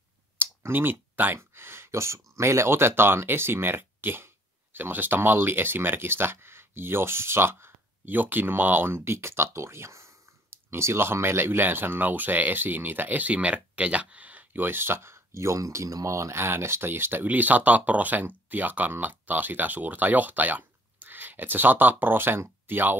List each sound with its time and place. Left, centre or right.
0.4 s clicking: right
1.4 s speech: right